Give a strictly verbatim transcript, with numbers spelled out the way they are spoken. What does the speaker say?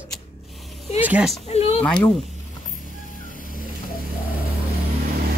Guys, Halo. Mayu.